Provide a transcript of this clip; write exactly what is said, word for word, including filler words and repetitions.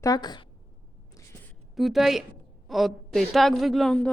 Tak. Tutaj, o, tutaj tak wygląda.